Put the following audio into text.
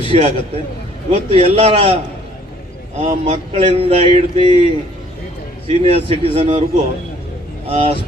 ಖುಷಿ ಆಗುತ್ತೆ. ಇವತ್ತು ಎಲ್ಲರ ಮಕ್ಕಳಿಂದ ಹಿಡ್ದು ಸೀನಿಯರ್ ಸಿಟಿಸನ್ವರೆಗೂ.